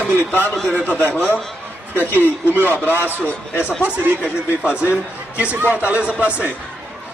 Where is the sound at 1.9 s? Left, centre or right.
Left.